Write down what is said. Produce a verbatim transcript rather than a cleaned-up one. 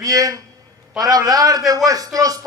Bien para hablar de vuestros